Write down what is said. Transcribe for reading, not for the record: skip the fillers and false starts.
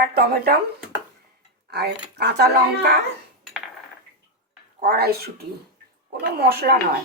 Tomato আর কাঁচা লঙ্কা, কড়াইশুঁটি, কোনো মশলা নয়।